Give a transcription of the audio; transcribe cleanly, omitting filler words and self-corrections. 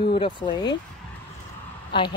Beautifully. I